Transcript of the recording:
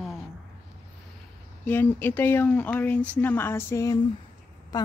Yan, ito yung orange na maasim.